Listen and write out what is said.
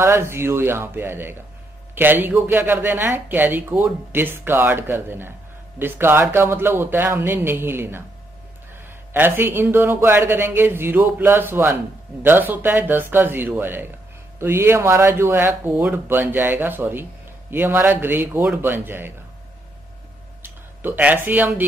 हमारा 0 यहाँ पे आ जाएगा। कैरी को क्या कर देना है, कैरी को डिस्कार्ड कर देना है। डिस्कार्ड का मतलब होता है हमने नहीं लेना। ऐसे इन दोनों को ऐड करेंगे, 0 + 1 10 होता है, 10 का 0 आ जाएगा। तो ये हमारा जो है कोड बन जाएगा, सॉरी ये हमारा ग्रे कोड बन जाएगा। तो ऐसे ही हम।